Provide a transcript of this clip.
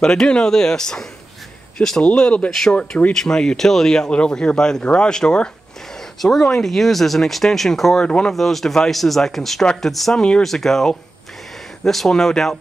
But I do know this, just a little bit short to reach my utility outlet over here by the garage door. So we're going to use as an extension cord one of those devices I constructed some years ago. This will no doubt